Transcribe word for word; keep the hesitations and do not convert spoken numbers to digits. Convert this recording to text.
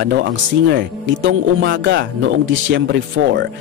Ano ang singer nitong umaga noong Disyembre four.